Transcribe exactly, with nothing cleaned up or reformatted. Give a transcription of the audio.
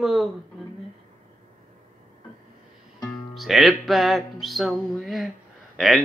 Moving. Was headed back from somewhere that.